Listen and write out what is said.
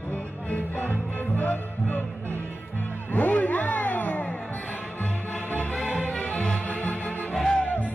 ¡Uya!